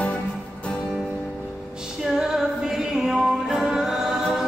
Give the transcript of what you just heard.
شفيعنا.